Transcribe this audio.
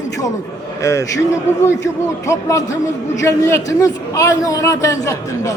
Olur. Evet. Şimdi bugünkü bu toplantımız, bu cemiyetimiz aynı ona benzettim ben.